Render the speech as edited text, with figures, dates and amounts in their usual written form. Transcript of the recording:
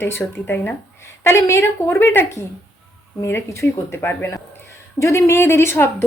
এটাই সত্যি, তাই না? তাহলে মেয়েরা করবেটা কি? মেয়েরা কিছুই করতে পারবে না। যদি মেয়েদেরই সব।